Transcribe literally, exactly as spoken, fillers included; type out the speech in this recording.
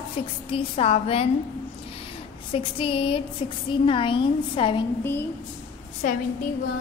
Sixty seven, sixty eight, sixty nine, seventy, seventy one.